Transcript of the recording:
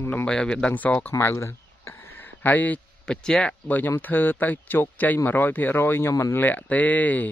ដើម្បីឲ្យវាដឹងសខ្មៅទៅ។ ហើយបញ្ជាក់ បើខ្ញុំធ្វើទៅជោគជ័យ100% ខ្ញុំមិនលាក់ទេ។